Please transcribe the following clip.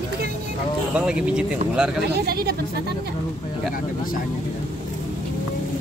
Abang lagi pijitin ular kali, Bang? Ayah tadi dapat kesempatan nggak? Enggak ada bisanya dia.